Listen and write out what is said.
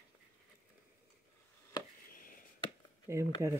And we got a